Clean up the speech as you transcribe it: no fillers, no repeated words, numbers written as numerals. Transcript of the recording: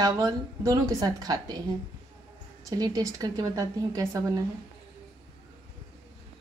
चावल दोनों के साथ खाते हैं। चलिए टेस्ट करके बताती हूँ कैसा बना है।